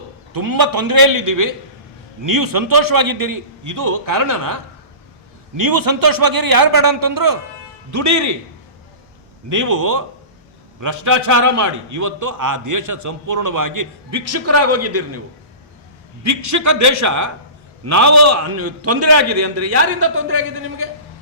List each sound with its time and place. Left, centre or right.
0.3 s a man's voice: right
5.5 s a man's voice: right
9.5 s a man's voice: right
16.2 s a man's voice: right